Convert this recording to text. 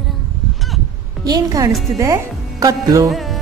ಏನ್ ಕಾಣಿಸ್ತಿದೆ? ಕತ್ಲು.